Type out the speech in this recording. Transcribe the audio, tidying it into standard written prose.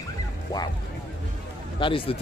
Wow. That is the